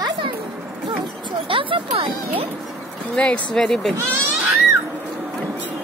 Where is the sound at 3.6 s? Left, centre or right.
Centre.